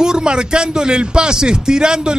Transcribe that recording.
Marcándole el pase, estirándole.